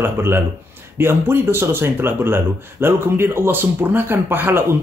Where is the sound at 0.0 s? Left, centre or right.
Right.